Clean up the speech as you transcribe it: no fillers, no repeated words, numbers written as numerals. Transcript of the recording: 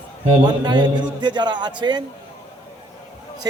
অন্যায়ের বিরুদ্ধে যারা আছেন।